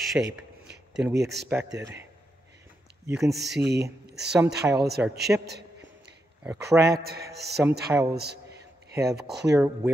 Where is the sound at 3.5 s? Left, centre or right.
Right.